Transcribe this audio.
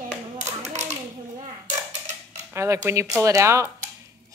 All right, look, when you pull it out,